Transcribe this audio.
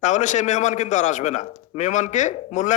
তাহলে সেই মেহমান কিন্তু আর আসবে না। মেহমানকে মূল্যায়ন।